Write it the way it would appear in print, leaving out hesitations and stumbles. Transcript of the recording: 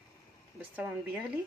بس طبعا بيغلي.